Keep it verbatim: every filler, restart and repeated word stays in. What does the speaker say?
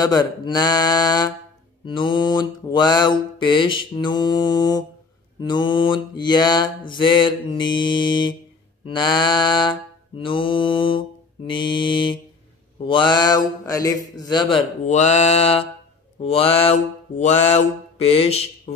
زبر نا، نون واو پیش نو، نون یا زیر نی، نا نو نی۔ واو ألف زبر وا، واو واو پیش۔